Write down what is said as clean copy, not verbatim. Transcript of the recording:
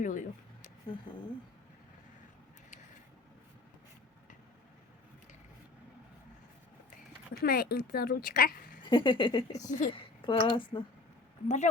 Ага. От моя інша ручка. Класно. Боже.